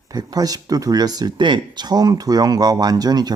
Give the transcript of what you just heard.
180도 돌렸을 때 처음 도형과 완전히